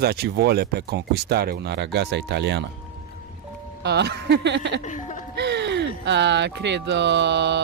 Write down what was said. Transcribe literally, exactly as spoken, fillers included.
Cosa ci vuole per conquistare una ragazza italiana? Uh, uh, credo.